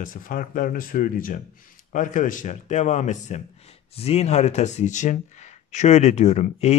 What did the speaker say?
Farklarını söyleyeceğim. Arkadaşlar devam etsem. Zihin haritası için şöyle diyorum.